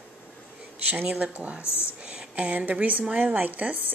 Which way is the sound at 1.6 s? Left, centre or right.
Left.